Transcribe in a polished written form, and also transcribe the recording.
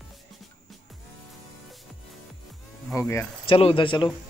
हो गया, चलो उधर चलो।